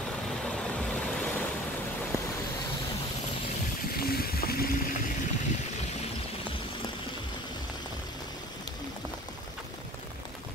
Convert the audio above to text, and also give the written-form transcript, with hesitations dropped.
(no speech)